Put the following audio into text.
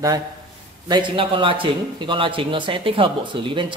Đây, đây chính là con loa chính. Thì con loa chính nó sẽ tích hợp bộ xử lý bên.